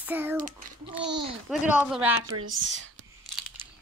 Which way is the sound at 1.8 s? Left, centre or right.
Centre.